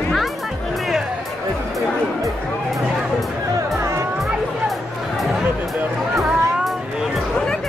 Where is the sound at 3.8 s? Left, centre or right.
Right.